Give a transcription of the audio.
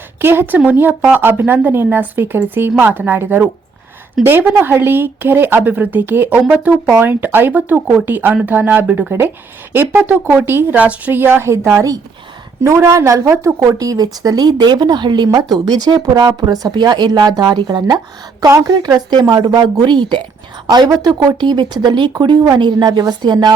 K H Muniyappa ಅಭಿನಂದನೆಯನ್ನ ಸ್ವೀಕರಿಸಿ ಮಾತನಾಡಿದರು. ದೇವನಹಳ್ಳಿ ಕೆರೆ ಅಭಿವೃದ್ಧಿಗೆ 9.50 ಕೋಟಿ ಅನುದಾನ ಬಿಡುಗಡೆ, 20 ಕೋಟಿ ರಾಷ್ಟ್ರೀಯ ಹೆದ್ದಾರಿ, 140 ಕೋಟಿ ವೆಚ್ಚದಲ್ಲಿ ದೇವನಹಳ್ಳಿ ಮತ್ತು ವಿಜಯಪುರ ಪುರಸಭೆಯ ಎಲ್ಲಾ ದಾರಿಗಳನ್ನು ಕಾಂಕ್ರೀಟ್ ರಸ್ತೆ ಮಾಡುವ ಗುರಿ ಇದೆ. 50 ಕೋಟಿ ವೆಚ್ಚದಲ್ಲಿ ಕುಡಿಯುವ ನೀರಿನ ವ್ಯವಸ್ಥೆಯನ್ನ.